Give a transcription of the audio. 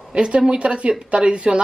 Esto es muy tradicional.